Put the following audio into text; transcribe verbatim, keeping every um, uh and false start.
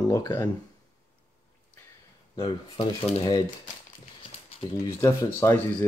Lock it in. Now finish on the head. You can use different sizes.